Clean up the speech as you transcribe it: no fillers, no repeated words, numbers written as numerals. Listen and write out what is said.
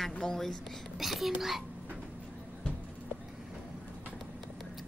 Boys. Back in black.